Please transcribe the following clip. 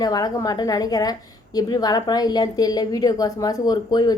நான் வளர்க்க மாட்டேன்னு நினைக்கிறேன். எப்படி வளர்ப்பேனா இல்லையான்னு தெரியல. வீடியோ கோசமாச்சும் ஒரு கோழி.